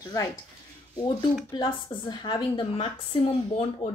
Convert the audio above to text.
Right. O2 plus is having the maximum bond.